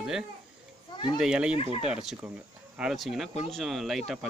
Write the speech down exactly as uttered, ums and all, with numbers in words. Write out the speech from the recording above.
இந்த இலையும் போட்டு அரைச்சிக்கோங்க. அரைச்சிங்கன்னா கொஞ்சம் லைட்டாக.